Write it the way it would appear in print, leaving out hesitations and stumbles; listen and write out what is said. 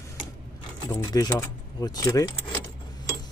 Donc déjà retiré.